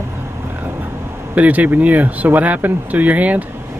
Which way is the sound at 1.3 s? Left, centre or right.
Right.